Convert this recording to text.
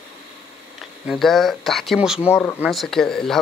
ده تحتيه مسمار ماسك.